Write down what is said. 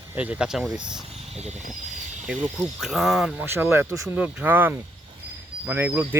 এই যে কাঁচামরিচ, এই যে দেখেন, এগুলো খুব ঘ্রাণ, মাশাআল্লাহ, এত সুন্দর ঘ্রাণ, মানে এগুলো।